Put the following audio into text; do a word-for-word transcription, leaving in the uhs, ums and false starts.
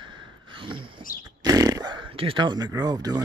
Just out in the grove doing.